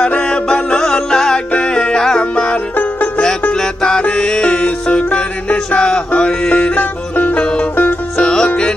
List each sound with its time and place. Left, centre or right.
0.2 s music: centre; by 3.1 s left
3.5 s music: centre; by 7.4 s left
8.2 s music: centre